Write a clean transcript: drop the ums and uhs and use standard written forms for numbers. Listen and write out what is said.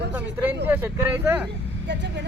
तुमचा मित्र आहे ना ते शेतकऱ्याचा.